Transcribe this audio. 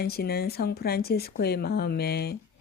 시는 성 프란체스코의 마음에.